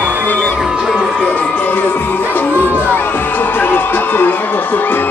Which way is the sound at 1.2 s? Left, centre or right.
Left.